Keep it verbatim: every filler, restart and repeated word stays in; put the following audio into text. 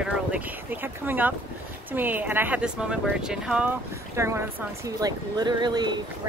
General, they, they kept coming up to me, and I had this moment where Jinho, during one of the songs, he like literally